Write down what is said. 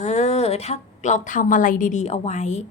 ถ้าเราทำอะไรดีๆเอาไว้